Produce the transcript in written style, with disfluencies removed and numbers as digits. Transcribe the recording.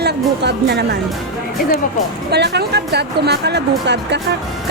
Kumakalabukab na naman. Isa pa po. Palakang kabkab, kumakalabukab,